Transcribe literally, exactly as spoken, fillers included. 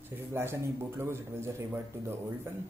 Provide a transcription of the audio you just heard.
So if you flash any boot logos, it will just revert to the old one.